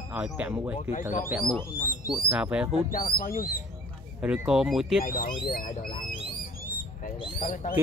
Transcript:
ឲ្យពាក់មួកឯងគឺត្រូវតែពាក់មួកពួក travel hood ឬក៏មួយទៀត។